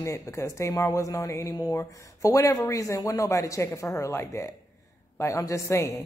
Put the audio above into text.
It because Tamar wasn't on it anymore. For whatever reason, wasn't nobody checking for her like that. Like, I'm just saying.